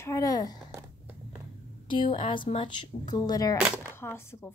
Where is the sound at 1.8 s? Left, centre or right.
Left.